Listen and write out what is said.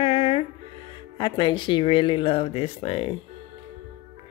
I think she really loved this thing.